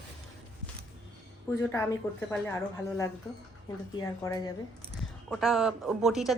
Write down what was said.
পুজোটা আমি করতে পারলে আরও ভালো লাগতো, কিন্তু কি আর করা যাবে। ওটা বটিটা।